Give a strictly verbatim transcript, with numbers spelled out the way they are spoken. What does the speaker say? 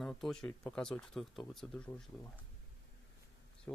Оточують, показувати, хто і хто ви, це дуже важливо.